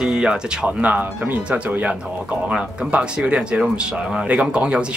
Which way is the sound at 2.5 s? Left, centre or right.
Centre.